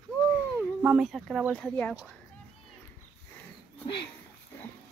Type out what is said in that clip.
Mami saca la bolsa de agua.